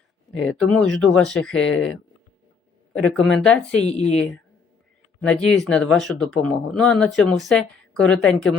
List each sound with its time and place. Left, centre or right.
0.4 s speech: centre
3.0 s speech: centre
3.8 s speech: left
5.2 s speech: centre